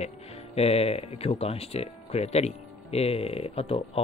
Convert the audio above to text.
共感してくれたり、あと、